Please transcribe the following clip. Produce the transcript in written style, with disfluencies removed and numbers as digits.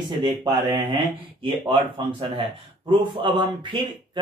से देख पा रहे हैं ये ऑड फंक्शन है। प्रूफ अब हम फिर।